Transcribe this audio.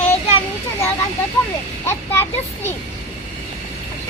जान्हवी चंद्रकांत थोंबरे, इयत्ता दुसरी.